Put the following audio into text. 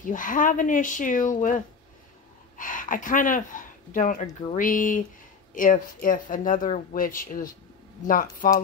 You have an issue with, I kind of don't agree if another witch is not